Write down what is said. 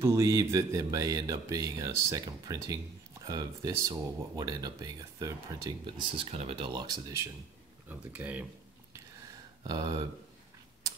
Believe that there may end up being a second printing of this, or what would end up being a third printing, but this is kind of a deluxe edition of the game.